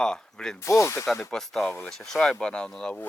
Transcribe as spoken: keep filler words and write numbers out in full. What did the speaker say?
А, блін, болтика не поставили, ще шайба на, на.